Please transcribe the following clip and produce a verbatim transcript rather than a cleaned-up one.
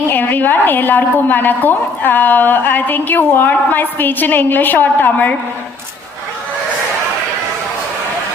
Everyone, எல்லாருக்கும் வணக்கம். I think you want my speech in English or Tamil?